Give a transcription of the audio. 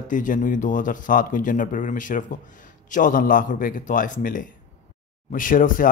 30 जनवरी 2007 को जनरल परवेज़ मुशर्रफ को 14 लाख रुपए के तोहफ़ मिले। मुशर्रफ से।